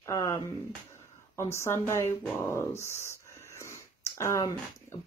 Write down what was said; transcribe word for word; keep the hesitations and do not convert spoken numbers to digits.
um, on Sunday was um,